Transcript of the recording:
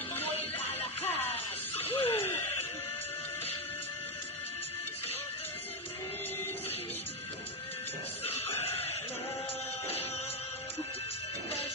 Mo ilalahad. Woo!